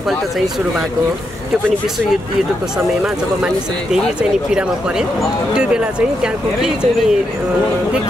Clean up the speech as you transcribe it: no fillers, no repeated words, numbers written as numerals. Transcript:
पल्ट चाहिँ सुरु भएको हो। त्यो पनि विश्वयुद्धको समयमा जब मानिसहरू धेरै चाहिँ नि पीडामा परे, त्यो बेला चाहिँ त्यहाँको केही चाहिँ नि व्यक्ति।